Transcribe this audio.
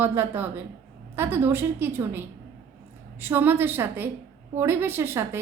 বদলাতে হবে, তাতে দোষের কিছু নেই। সমাজের সাথে, পরিবেশের সাথে।